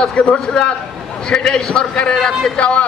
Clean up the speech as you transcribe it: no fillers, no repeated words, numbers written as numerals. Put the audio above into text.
আজকে ধসে যাক, সেটাই সরকারের আজকে চাওয়া।